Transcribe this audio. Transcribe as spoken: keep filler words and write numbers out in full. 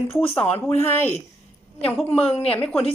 ผู้สอนผู้ให้ อย่างพวกมึงเนี่ยไม่ควรที่